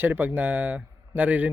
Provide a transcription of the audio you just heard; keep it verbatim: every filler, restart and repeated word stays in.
Especially pag na naririnig.